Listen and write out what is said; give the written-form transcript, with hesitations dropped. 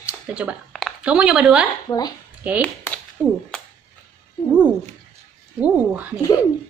Kita coba. Kamu mau nyoba duluan? Boleh. Oke. Nih.